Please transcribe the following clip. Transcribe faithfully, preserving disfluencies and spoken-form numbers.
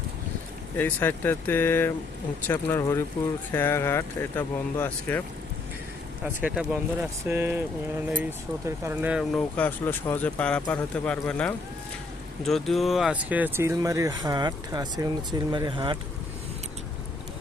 এই সাইডটাতে হচ্ছে আপনার হরিপুর খেয়াঘাট, এটা বন্ধ আজকে। আজকে এটা বন্ধ রাখছে কারণ এই স্রোতের কারণে নৌকা আসলে সহজে পারাপার হতে পারবে না। যদিও আজকে চিলমারির হাট, আজকে কিন্তু চিলমারি হাট।